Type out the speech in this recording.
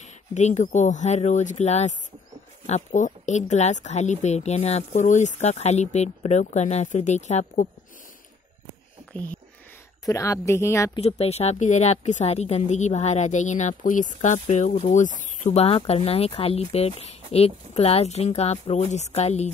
Drink को हर रोज glass, आपको एक ग्लास खाली पेट, यानी आपको रोज़ इसका खाली पेट प्रयोग करना है। फिर देखिए आपको, फिर आप देखेंगे आपकी जो पेशाब के जरिए आपकी सारी गंदगी बाहर आ जाएगी ना। आपको इसका प्रयोग रोज़ सुबह करना है खाली पेट, एक ग्लास ड्रिंक आप रोज़ इसका लीजिए।